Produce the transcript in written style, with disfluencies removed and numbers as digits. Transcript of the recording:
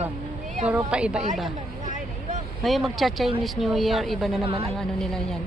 Pero paiba-iba. Ngayon magcha-Chinese New Year, iba na naman ang ano nila yan.